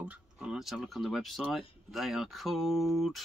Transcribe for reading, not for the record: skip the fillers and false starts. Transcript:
Well, let's have a look on the website. They are called...